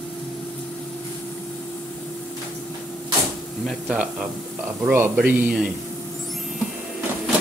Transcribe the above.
Como é que tá a abobrinha aí?